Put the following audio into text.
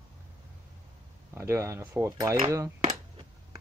I do own a Ford Blazer.